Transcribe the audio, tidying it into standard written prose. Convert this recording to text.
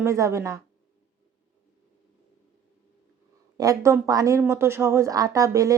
যাবে না। একদম পানির মতো সহজ আটা বেলে।